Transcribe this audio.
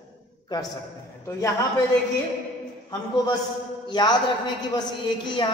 कर सकते हैं। तो यहाँ पे देखिए हमको बस याद रखने की बस एक ही यहाँ।